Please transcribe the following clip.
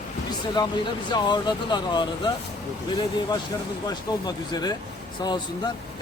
Bir selamıyla bizi ağırladılar Ağrı'da. Belediye başkanımız başta olmak üzere sağ olsunlar.